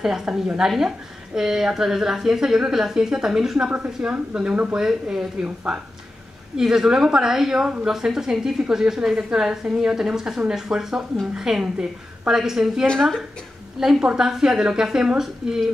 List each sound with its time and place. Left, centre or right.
0.0 s a woman's voice: centre
4.7 s a woman's voice: centre
6.5 s a woman's voice: centre